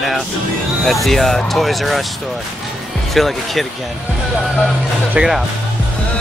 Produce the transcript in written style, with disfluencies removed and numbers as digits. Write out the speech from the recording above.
Now at the Toys R Us store. I feel like a kid again. Check it out.